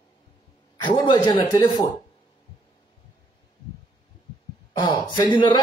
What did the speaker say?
Hari wadu wadja na telefoni. Saidina.